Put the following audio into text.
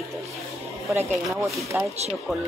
Por aquí hay una botica de chocolate.